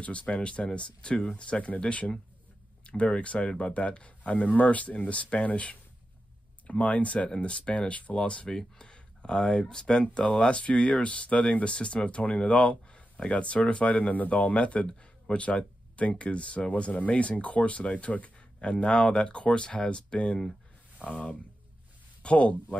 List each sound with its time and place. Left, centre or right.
0.0 s speech: left
8.7 s speech: left
10.0 s speech: left
14.1 s speech: left
14.6 s speech: left
18.6 s speech: left